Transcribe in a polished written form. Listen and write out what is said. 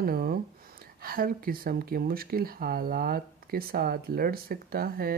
हर किस्म के मुश्किल हालात के साथ लड़ सकता है।